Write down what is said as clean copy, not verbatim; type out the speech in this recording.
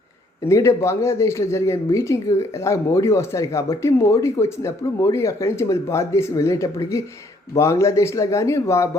ఎందుకంటే బంగ్లాదేశ్లో జరిగే మీటింగ్ ఎలా మోడీ వస్తారు కాబట్టి, మోడీకి వచ్చినప్పుడు మోడీ అక్కడి నుంచి మళ్ళీ భారతదేశం వెళ్ళేటప్పటికి బంగ్లాదేశ్లో కానీ.